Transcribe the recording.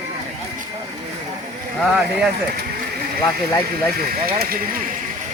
হ্যাঁ, ঠিক আছে। Lucky Likee Likee.